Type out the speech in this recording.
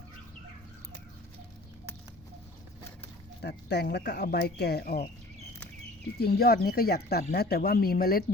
ตัดแต่งแล้วก็เอาใบแก่ออก ที่จริงยอดนี้ก็อยากตัดนะ แต่ว่ามีเมล็ด